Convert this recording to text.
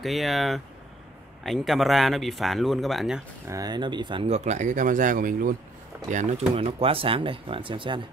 Cái ánh camera nó bị phản luôn các bạn nhé. Đấy, nó bị phản ngược lại cái camera của mình luôn. Đèn nói chung là nó quá sáng đây, các bạn xem xét này.